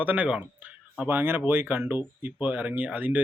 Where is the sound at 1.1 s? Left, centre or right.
Right.